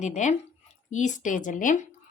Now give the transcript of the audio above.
ಇದೆ. ಈ ಸ್ಟೇಜಲ್ಲಿ.